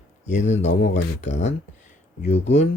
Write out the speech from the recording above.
얘는 넘어가니까 6은